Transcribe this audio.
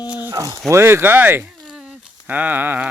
होय काय? हा हा.